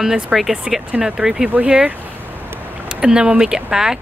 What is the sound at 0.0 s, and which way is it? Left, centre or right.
Speech, centre.